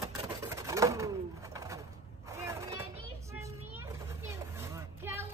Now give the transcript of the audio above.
Whoa. You're ready for me to go?